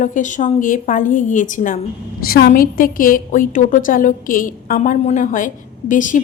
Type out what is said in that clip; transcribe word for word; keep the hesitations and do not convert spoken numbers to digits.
চালকের সঙ্গে পালিয়ে গিয়েছিলাম। স্বামীর থেকে ওই টোটো চালককেই আমার মনে হয় বেশি।